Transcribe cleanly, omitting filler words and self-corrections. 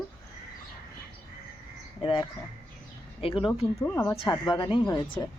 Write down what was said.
দেখো, এগুলোও কিন্তু আমার ছাদ বাগানেই হয়েছে।